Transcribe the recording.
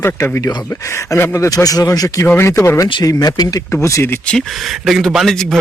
একটা ভিডিও হবে। আমি আপনাদের 600 শতাংশ কিভাবে নিতে পারবেন সেই ম্যাপিংটা একটু বুঝিয়ে দিচ্ছি। এটা কিন্তু বাণিজ্যিকভাবে।